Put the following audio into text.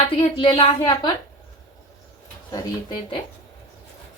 घेतलेला आहे आपण, सॉरी, इथे.